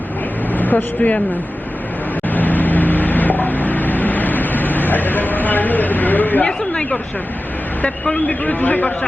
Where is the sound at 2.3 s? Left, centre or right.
Left.